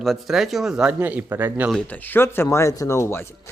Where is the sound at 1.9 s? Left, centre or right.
Left.